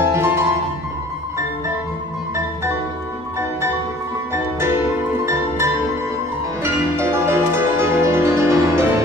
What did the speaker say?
(no speech)